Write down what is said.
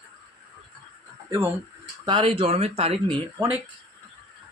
এবং তার এই জন্মের তারিখ নিয়ে অনেক।